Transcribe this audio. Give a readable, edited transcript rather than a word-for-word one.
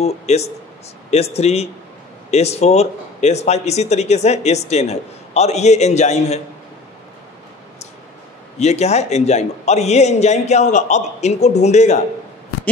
S3, S4, S5, इसी तरीके से S10 है। और ये एंजाइम है, ये क्या है, एंजाइम। और ये एंजाइम क्या होगा, अब इनको ढूंढेगा।